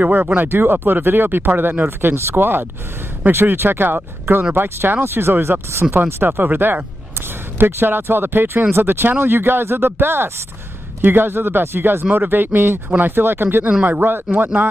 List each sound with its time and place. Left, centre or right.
0.0 s speech: right
0.4 s speech: right
5.7 s speech: right
6.0 s speech: right